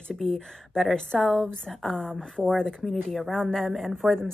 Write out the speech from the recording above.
To be better selves for the community around them and for themselves.